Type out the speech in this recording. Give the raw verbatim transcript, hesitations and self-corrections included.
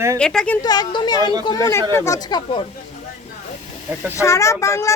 এটা কিন্তু একদমই আনকমন একটা গজ কাপড়। একটা সারা বাংলা।